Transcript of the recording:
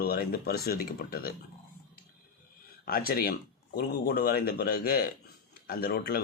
வரைந்து பரிசோதிக்கப்பட்டது. ஆச்சரியம், குறுக்கு கோடு வரைந்த பிறகு அந்த ரோட்டில்.